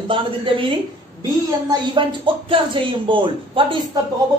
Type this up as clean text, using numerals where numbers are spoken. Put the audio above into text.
എന്താണ് ഇതിന്റെ meaning? B എന്ന ഇവന്റ് ഒക്കർ ചെയ്യുമ്പോൾ what is the